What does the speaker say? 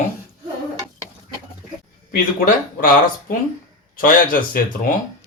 இப்போ இது கூட ஒரு அரை spoon soya sauce சேர்த்துருவோம்.